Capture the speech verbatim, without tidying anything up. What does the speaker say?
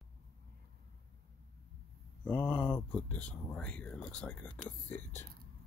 I'll put this one right here. It looks like a good fit.